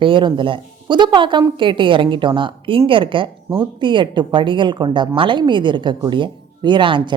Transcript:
பேருந்தில் புதுப்பாக்கம் கேட்டு இறங்கிட்டோன்னா இங்கே இருக்க 108 படிகள் கொண்ட மலை மீது இருக்கக்கூடிய வீர.